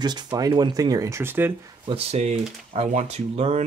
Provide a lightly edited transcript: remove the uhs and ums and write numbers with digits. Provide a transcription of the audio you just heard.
Just find one thing you're interested. Let's say I want to learn.